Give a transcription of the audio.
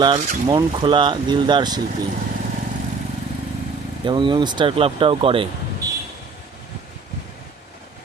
মন খোলা দিলদার শিল্পী এবং ইয়ংস্টার ক্লাবটাও করে।